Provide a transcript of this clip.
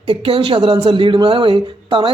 81 हजारांचं lead मिळाल्यामुळे तानाई.